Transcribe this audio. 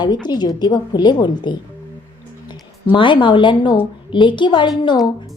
सावित्री ज्योतिबा फुले बोलते. माय मावल्यांनो, लेकी बाळींनो.